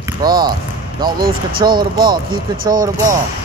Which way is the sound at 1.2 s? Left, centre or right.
Right.